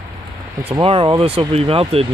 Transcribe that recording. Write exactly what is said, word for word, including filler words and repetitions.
And tomorrow all this will be melted.